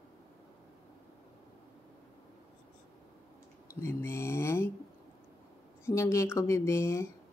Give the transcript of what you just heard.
Memek. Saan yung gecko, bebe?